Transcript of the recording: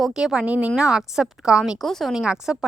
Okay பண்ணியிருந்தீங்கன்னா accept காமிக்கும். So நீங்கள் அக்செப்ட்.